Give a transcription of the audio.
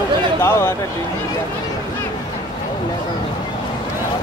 दाव।